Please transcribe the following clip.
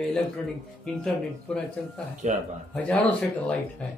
Electronic internet पूरा चलता है। क्या बात। हजारों सैटेलाइट है।